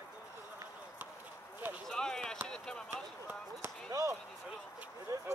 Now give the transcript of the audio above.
Sorry, I should have kept my mouth shut, bro. I'm just saying. No. It is.